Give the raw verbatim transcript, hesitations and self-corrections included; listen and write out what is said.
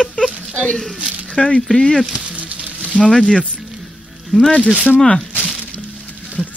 Хай. Хай, привет. Молодец. Надя сама.